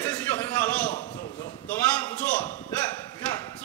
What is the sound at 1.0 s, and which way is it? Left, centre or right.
Speech, left.